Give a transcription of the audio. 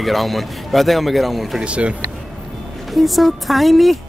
Get on one, but I think I'm going to get on one pretty soon. He's so tiny.